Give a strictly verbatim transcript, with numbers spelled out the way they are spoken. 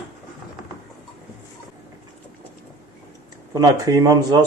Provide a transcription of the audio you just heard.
Buna kıymamıza.